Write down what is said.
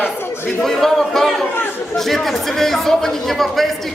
Відвоювала право жити в цивілізованій європейській.